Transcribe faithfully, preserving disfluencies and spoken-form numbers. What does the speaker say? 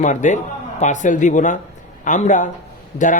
কাস্টমারদের পার্সেল দিব না। আমরা যারা।